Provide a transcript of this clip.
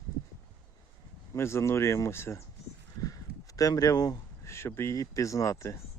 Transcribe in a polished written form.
Ми занурюємося в темряву, щоб її пізнати.